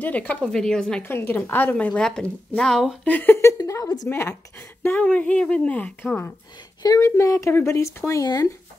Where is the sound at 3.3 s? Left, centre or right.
Left.